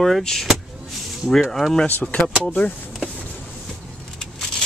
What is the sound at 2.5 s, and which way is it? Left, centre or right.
Speech, left.